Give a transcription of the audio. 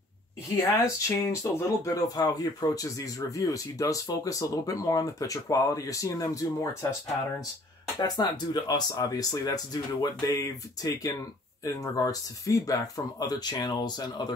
He has changed a little bit of how he approaches these reviews. He does focus a little bit more on the picture quality. You're seeing them do more test patterns. That's not due to us, obviously. That's due to what they've taken in regards to feedback from other channels and other